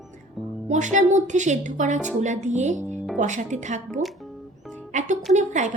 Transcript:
মশলার মধ্যে সেদ্ধ করা ছোলা দিয়ে কষাতে থাকবো। এতক্ষণে ফ্রাই